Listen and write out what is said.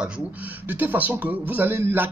Jour, de telle façon que vous allez.